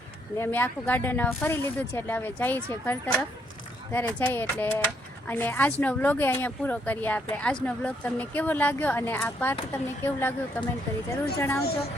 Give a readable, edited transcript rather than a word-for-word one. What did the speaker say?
ને અમે આખું ગાર્ડન ફરી લીધું છે, એટલે હવે જઈએ છીએ ઘર તરફ. ઘરે જઈએ એટલે અને આજનો વ્લોગ અહીંયા પૂરો કરીએ આપણે. આજનો વ્લોગ તમને કેવો લાગ્યો અને આ પાર્ક તમને કેવું લાગ્યું, કમેન્ટ કરી જરૂર જણાવજો.